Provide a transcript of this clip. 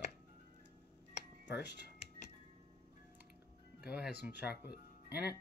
First, go has some chocolate in it.